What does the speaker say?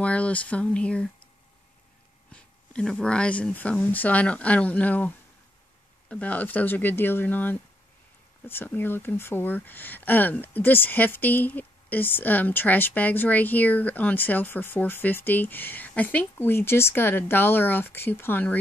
Wireless phone here and a Verizon phone, so I don't know about if those are good deals or not. That's something you're looking for. This Hefty is trash bags right here on sale for $4.50. I think we just got a dollar off coupon.